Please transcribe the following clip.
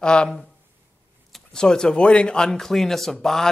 So it's avoiding uncleanness of body.